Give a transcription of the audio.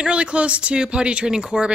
Really close to potty training Corbin.